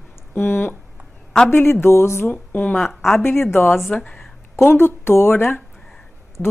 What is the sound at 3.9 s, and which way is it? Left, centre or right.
Speech, left.